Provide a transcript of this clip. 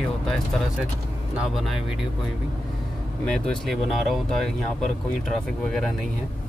होता है इस तरह से ना बनाए वीडियो कोई भी। मैं तो इसलिए बना रहा हूँ ताकि यहाँ पर कोई ट्रैफिक वगैरह नहीं है।